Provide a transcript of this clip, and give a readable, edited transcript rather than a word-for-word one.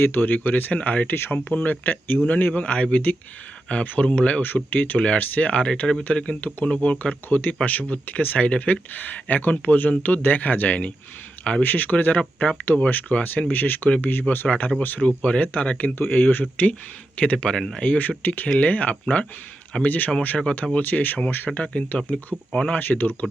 তৈরি করেছেন। আর এটি সম্পূর্ণ একটা ইউনানি এবং আয়ুর্বেদিক ফর্মুলায় ওষুধটি চলে আসছে। আর এটার ভিতরে কিন্তু কোনো প্রকার ক্ষতি, পার্শ্বপ্রতিক্রিয়া, সাইড এফেক্ট এখন পর্যন্ত দেখা যায়নি। আর বিশেষ করে যারা প্রাপ্তবয়স্ক আছেন, বিশেষ করে 20 বছর 18 বছরের উপরে, তারা কিন্তু এই ওষুধটি খেতে পারেন না। এই ওষুধটি খেলে আপনার, আমি যে সমস্যার কথা বলছি, এই সমস্যাটা কিন্তু আপনি খুব অনায়াসে দূর করতে